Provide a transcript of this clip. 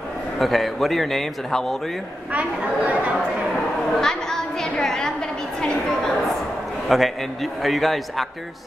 Okay, what are your names and how old are you? I'm Ella and I'm 10. I'm Alexandra and I'm going to be 10 in 3 months. Okay, and are you guys actors?